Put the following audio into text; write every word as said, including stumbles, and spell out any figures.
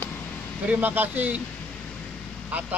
Terima kasih atas.